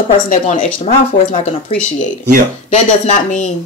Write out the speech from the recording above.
The person they're going the extra mile for is not going to appreciate it. Yeah. That does not mean